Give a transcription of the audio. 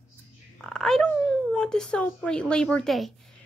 I don't want to celebrate Labor Day.